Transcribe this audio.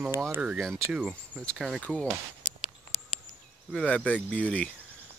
In the water again too. That's kind of cool. Look at that big beauty.